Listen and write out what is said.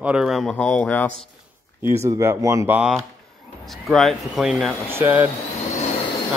I do around my whole house, use it about 1 bar. It's great for cleaning out my shed.